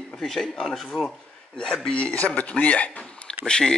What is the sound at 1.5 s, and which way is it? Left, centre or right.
Speech, centre.